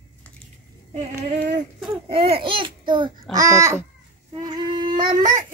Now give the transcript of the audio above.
Itu. Apa tuh? Mama.